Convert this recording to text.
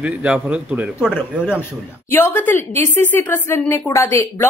ജാഫർ തുടരും. തുടരും, ഒരു അംശവുമില്ല. യോഗത്തിൽ DCC പ്രസിഡന്റിനെ കൂടാതെ.